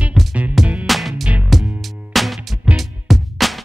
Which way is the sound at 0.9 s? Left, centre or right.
Centre.